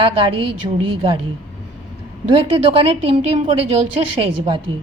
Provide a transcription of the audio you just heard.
গাড়ি, ঝুড়ি গাড়ি। দু একটি দোকানে টিমটিম করে জ্বলছে সেজ বাতি।